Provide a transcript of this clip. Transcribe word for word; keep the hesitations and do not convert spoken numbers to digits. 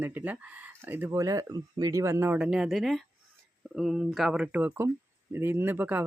വന്നിട്ടില്ല. ഇതുപോലെ മിടി വന്ന ഉടനെ അതിനെ കവറിട്ട് വെക്കും. ഇത് ഇന്നിപ്പോൾ കവർ.